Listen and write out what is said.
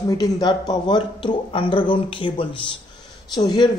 Transmitting that power through underground cables. So here